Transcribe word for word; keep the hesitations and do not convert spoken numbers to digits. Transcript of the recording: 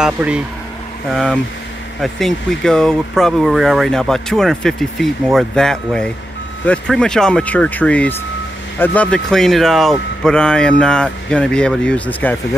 Property. Um, I think we go, we're probably where we are right now, about two hundred fifty feet more that way. So that's pretty much all mature trees. I'd love to clean it out, but I am not gonna be able to use this guy for this.